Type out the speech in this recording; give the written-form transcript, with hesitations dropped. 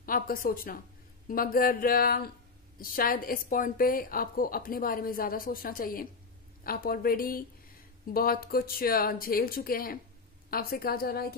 आपका सोचना, मगर शायद इस पॉइंट पे आपको अपने बारे में ज्यादा सोचना चाहिए। आप ऑलरेडी बहुत कुछ झेल चुके हैं। आपसे कहा जा रहा है कि।